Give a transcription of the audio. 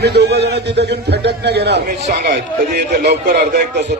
दोघं जण तिथे घेऊन फटक नाही घेणार. तुम्ही सांगा कधी येते लवकर, अर्धा एक तासात.